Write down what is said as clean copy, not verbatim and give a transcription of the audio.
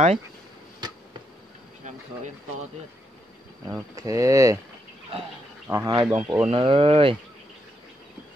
ហើយ ឆ្នាំក្រោយតទៀត។ អូខេ អស់ហើយបងប្អូនអើយ។